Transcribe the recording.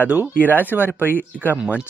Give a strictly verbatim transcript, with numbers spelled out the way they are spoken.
కాదు, ఈ రాశి వారిపై ఇక మంచి.